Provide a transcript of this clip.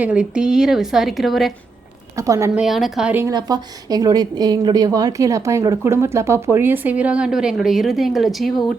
எங்களை தீர விசாரிக்கிறவரே அப்பா, நன்மையான காரியங்கள் அப்பா எங்களுடைய வாழ்க்கையில் அப்பா, எங்களோட குடும்பத்தில் அப்பா பொழிய செய்வீராக ஆண்டவரே. எங்களுடைய இருதயங்களை ஜீவ.